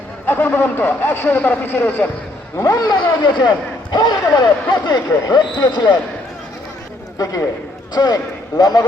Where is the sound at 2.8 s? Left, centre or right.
Left.